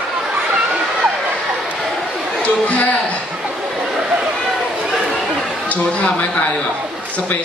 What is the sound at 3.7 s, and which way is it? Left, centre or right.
Chatter, centre.